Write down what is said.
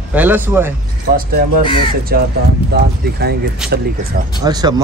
पहला सुआ है, first timer, मुंह से चार दांत दिखाएंगे तसल्ली के साथ। अच्छा।